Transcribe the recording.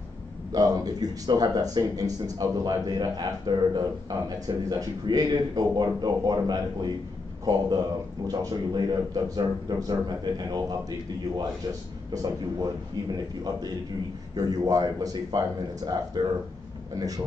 If you still have that same instance of the LiveData after the activity is actually created, it'll automatically call the, which I'll show you later, the observe method, and it'll update the UI just like you would, even if you updated your UI, let's say 5 minutes after initial.